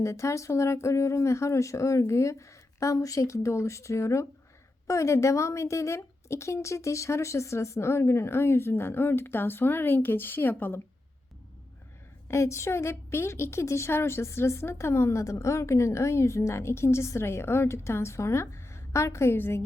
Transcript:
Ters olarak örüyorum ve haroşa örgüyü ben bu şekilde oluşturuyorum. Böyle devam edelim. İkinci diş haroşa sırasını örgünün ön yüzünden ördükten sonra renk geçişi yapalım. Evet, şöyle 1-2 diş haroşa sırasını tamamladım. Örgünün ön yüzünden ikinci sırayı ördükten sonra arka yüze